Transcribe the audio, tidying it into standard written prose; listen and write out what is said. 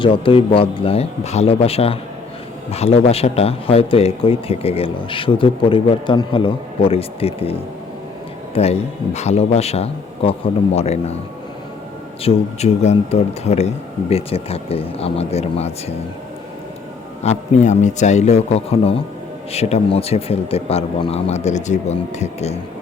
যতই বদলায়, ভালোবাসাটা হয়তো একই থেকে গেল, শুধু পরিবর্তন হলো পরিস্থিতি। তাই ভালোবাসা কখনো মরে না, যুগ যুগান্তর ধরে বেঁচে থাকে আমাদের মাঝে। আপনি আমি চাইলেও কখনো সেটা মুছে ফেলতে পারবো না আমাদের জীবন থেকে।